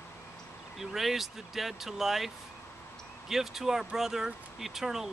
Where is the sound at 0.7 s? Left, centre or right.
Centre.